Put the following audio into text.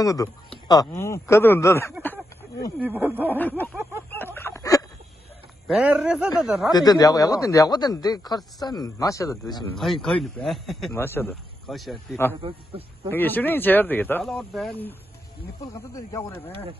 གི་འདུག་ཁ་ཐུག་འདི། བེ་རེ་ས་ད་ད་ར། དེ་ཡག་པོ་ཡག་པོ་དེ་ཡག་པོ་དེ་འདི་ཁར་སན་མ་ཤ་ད་དེ་ཤིན། ག་ཡིན་ག་ཡིན་བེ། མ་ཤ་ད། ག་ཤ་དེ། ངས་ཤུ་རིང་བྱས་ཡར་དེ་གི་ད། ཨ་ལོ་བེ། ནི་པལ་ག་ཚོད་དེ་རྒྱག་དགོས་རེད་བེ།